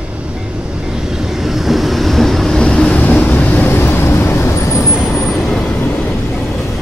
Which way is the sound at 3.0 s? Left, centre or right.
Left.